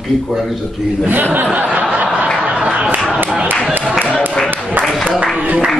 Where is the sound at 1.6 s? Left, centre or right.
Right.